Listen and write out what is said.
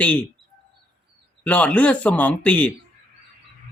ตีบ หลอดเลือดสมองตีบ